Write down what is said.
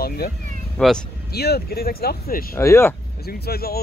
Was? Hier, die GT86. Ja, hier. Beziehungsweise.